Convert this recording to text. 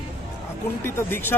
అకుంఠిత దీక్ష.